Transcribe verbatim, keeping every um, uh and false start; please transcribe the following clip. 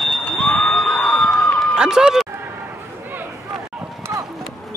I told you.